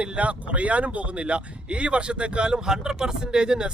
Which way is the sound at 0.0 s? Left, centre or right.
Right.